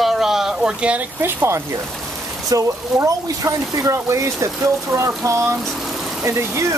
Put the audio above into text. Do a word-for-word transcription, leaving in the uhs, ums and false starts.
Our uh, organic fish pond here. So we're always trying to figure out ways to filter our ponds and to use.